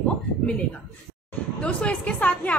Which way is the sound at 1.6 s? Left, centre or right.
Centre.